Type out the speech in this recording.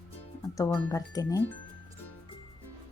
ತೊಗೊಂಡು ಬರ್ತೀನಿ.